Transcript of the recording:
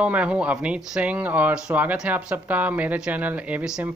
मैं हूं अवनीत सिंह और स्वागत है आप सबका मेरे चैनल एविसिम।